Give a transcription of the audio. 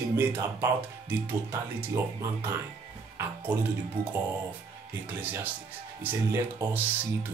About the totality of mankind according to the book of Ecclesiastes. He said, let us see to